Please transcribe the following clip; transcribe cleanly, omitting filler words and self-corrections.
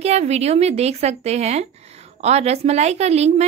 कि आप वीडियो में देख सकते हैं। और रसमलाई का लिंक मैं